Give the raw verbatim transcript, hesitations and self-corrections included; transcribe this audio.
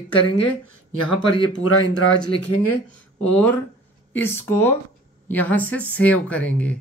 करेंगे, यहाँ पर ये पूरा इंदराज लिखेंगे और इसको यहाँ से सेव करेंगे।